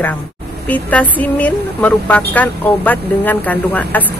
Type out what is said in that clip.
Vitacimin merupakan obat dengan kandungan